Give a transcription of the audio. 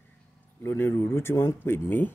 Lónírúurú tí wọ́n ń pè mí.